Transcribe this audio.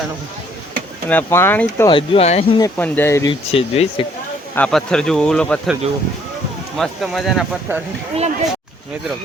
અને પાણી તો હજુ અહીંને પણ જઈ રહ્યું છે, જોઈ શકે. આ પથ્થર જુઓ, ઓલો પથ્થર જુઓ, મસ્ત મજાના પથ્થર મિત્રો.